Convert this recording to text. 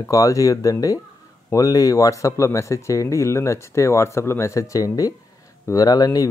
Call చేయొద్దండి, only వాట్సాప్లో message చేయండి. ఇల్లు నచ్చితే వాట్సాప్లో మెసేజ్ చేయండి. వివరాలన్నీ.